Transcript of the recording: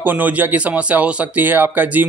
आपको नोजिया की समस्या हो सकती है, आपका जी।